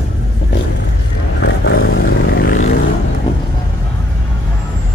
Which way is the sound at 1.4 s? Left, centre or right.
Left.